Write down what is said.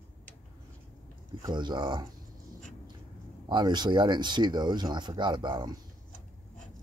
Because obviously I didn't see those and I forgot about them.